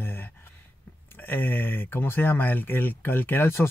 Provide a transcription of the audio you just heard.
¿Cómo se llama? El que era el socio.